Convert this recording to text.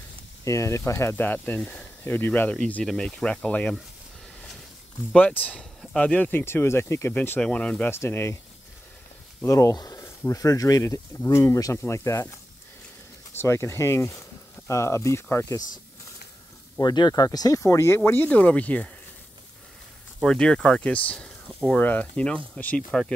And if I had that, then it would be rather easy to make rack of lamb. But the other thing too is I think eventually I want to invest in a little refrigerated room or something like that, so I can hang a beef carcass or a deer carcass. Hey, 48, what are you doing over here? Or a deer carcass, or a sheep carcass.